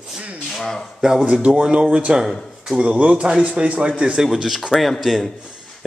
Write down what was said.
Wow. That was the door no return. It was a little tiny space like this. They were just cramped in.